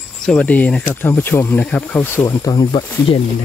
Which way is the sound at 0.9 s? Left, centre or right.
Left.